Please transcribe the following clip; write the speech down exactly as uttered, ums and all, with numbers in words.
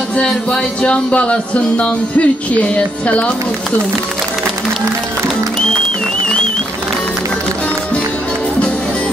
Azərbaycan balasından Türkiyəyə salam olsun.